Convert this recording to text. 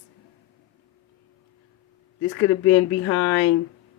This could have been behind.